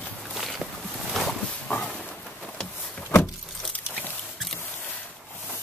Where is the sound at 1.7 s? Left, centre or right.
Left.